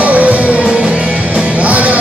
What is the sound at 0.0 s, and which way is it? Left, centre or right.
Music, right.